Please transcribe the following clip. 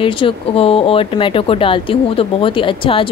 मिर्च को और टमाटो को डालती हूँ तो बहुत ही अच्छा।